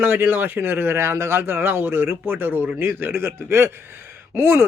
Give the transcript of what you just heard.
கட்டிலாம் வச்சுன்னு இருக்கிற அந்த காலத்துலலாம் ஒரு ரிப்போர்ட்டர் ஒரு நியூஸ் எடுக்கிறதுக்கு 3.